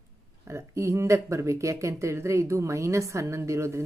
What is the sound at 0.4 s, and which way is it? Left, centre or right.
Speech, right.